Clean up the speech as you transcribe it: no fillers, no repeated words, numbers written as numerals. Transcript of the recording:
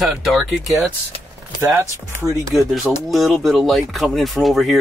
How dark it gets. That's pretty good. There's a little bit of light coming in from over here.